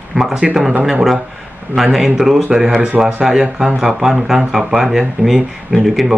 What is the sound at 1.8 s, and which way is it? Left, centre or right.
Speech, centre.